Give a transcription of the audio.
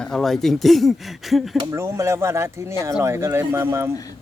อร่อยจริง ผมรู้มาแล้วว่าร้านที่นี่อร่อยก็เลยมา